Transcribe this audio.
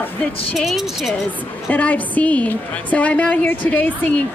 The changes that I've seen. So I'm out here today singing.